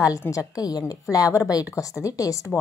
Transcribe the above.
దాల్చిన చెక్క వేయండి, ఫ్లేవర్ బయటకు వస్తుంది, టేస్ట్ బాగుంటుంది.